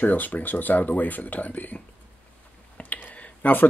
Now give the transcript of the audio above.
Material spring, so it's out of the way for the time being. Now for